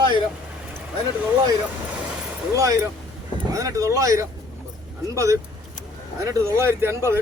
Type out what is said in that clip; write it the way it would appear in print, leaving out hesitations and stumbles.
900, 18 900, 900, 18 900, 50, 18 950.